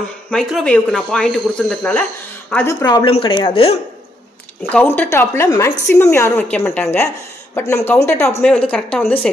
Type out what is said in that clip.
மைக்ரோவேவுக்கு நான் பாயிண்ட் கொடுத்துருந்ததுனால அது ப்ராப்ளம் கிடையாது. கவுண்டர் டாப்பில் மேக்ஸிமம் யாரும் வைக்க மாட்டாங்க. பட் நம்ம கவுண்டர் டாப்புமே வந்து கரெக்டாக வந்து செட்.